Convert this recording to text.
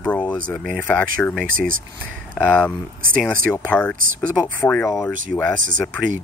Broll is a manufacturer, makes these stainless steel parts. It was about $40 US. It's a pretty